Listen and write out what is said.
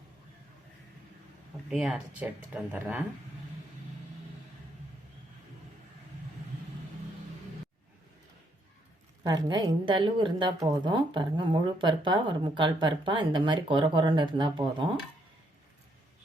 அப்படியே அரைச்சி எடுத்துகிட்டு வந்துடுறேன். பாருங்கள், இந்த அளவு இருந்தால் போதும். பாருங்கள், முழு பருப்பாக ஒரு முக்கால் பருப்பாக இந்த மாதிரி கொர கொரன்னு இருந்தால் போதும்.